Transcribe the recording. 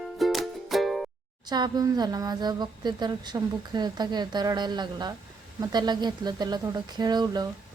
चहा पिऊन झाला माझा. बघते तर शंभू खेळता खेळता रडायला लागला. मग त्याला घेतलं, त्याला थोडं खेळवलं.